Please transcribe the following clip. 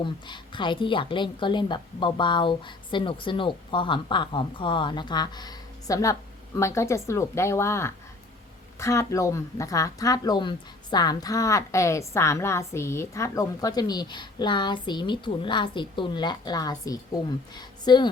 ใครที่อยากเล่นก็เล่นแบบเบาๆ สนุกสนุกพอหอมปากหอมคอนะคะ สำหรับมันก็จะสรุปได้ว่า ธาตุลมนะคะธาตุลม3ธาตุ3ราศีธาตุลมก็จะมีราศีมิถุนราศีตุลและราศีกุม ซึ่ง